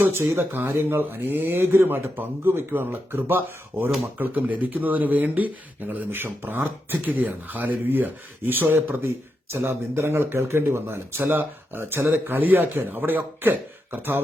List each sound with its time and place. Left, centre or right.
0.0 s speech: right